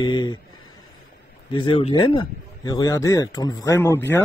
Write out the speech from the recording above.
Des éoliennes. Et regardez, elles tournent vraiment bien.